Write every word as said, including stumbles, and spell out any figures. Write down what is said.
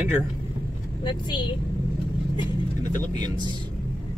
Ginger. Let's see. In the Philippines.